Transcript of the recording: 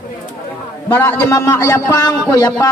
Bara je mama yapang ku yapang.